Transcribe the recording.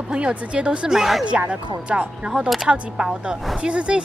朋友直接都是买到假的口罩，然后都超级薄的。其实这。